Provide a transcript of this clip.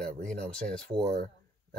You know what I'm saying? It's for